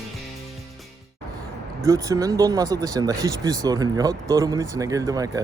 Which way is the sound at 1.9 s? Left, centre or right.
Centre.